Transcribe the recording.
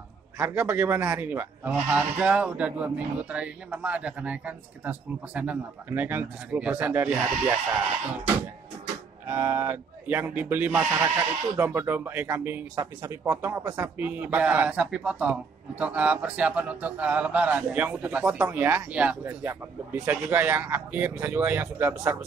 Harga bagaimana hari ini, Pak? Kalau harga udah 2 minggu terakhir ini memang ada kenaikan sekitar 10 persenan lah, Pak. Kenaikan 10% dari hari biasa. Betul. Ya. Yang dibeli masyarakat itu domba-domba, kambing, sapi-sapi potong apa sapi bakalan? Ya, sapi potong untuk persiapan untuk Lebaran. Yang untuk dipotong ya, sudah siap. Bisa juga yang akhir, bisa juga yang sudah besar-besar.